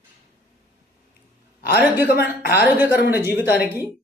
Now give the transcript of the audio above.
ఆరోగ్యకరమైన జీవితానికి.